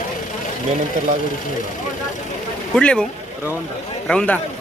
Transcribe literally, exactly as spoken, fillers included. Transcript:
मे नंतर लागवडीच नाही. कुठले भाऊ? रौंदा. रौंदा.